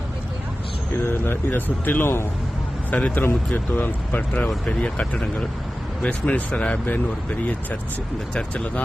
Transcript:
இதை சுற்றிலும் சரித்திர முக்கியத்துவம் பெற்ற ஒரு பெரிய கட்டடங்கள். வெஸ்ட்மினிஸ்டர் ஆபேன்னு ஒரு பெரிய சர்ச். இந்த சர்ச்சில் தான்.